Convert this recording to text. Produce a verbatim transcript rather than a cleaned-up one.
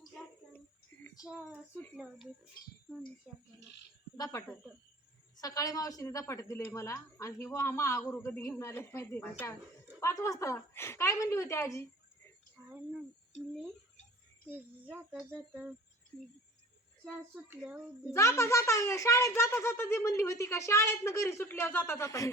शाळा सुटल्यावर दे मनीषा. दपाट सकाळी मावशीने दपाट दिले मला आणि ही वा महागुरु कधी घेऊन आले माहिती का? शाळेत पाच वाजता. काय म्हणली होती आजी? काय म्हणली ते जाता जाता शाळा सुटल्यावर दे. जाता जाता, शाळेत जाता जाता जी म्हणली होती का शाळेत घरी सुटल्यावर जाता जाता?